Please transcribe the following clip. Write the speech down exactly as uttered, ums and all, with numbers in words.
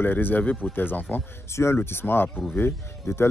Les réserver pour tes enfants sur un lotissement approuvé de telle